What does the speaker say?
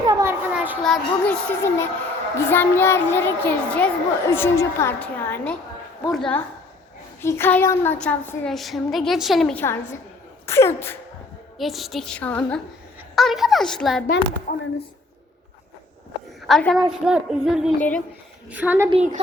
Merhaba arkadaşlar. Bugün sizinle gizemli yerleri gezeceğiz. Bu üçüncü part yani. Burada hikaye anlatacağım size şimdi. Geçelim hikayemize. Püt. Geçtik şu anda. Arkadaşlar ben ananız. Arkadaşlar, özür dilerim. Şu anda bir hikaye.